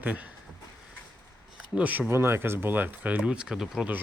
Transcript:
Ну, щоб вона якась була як така людська до продажу.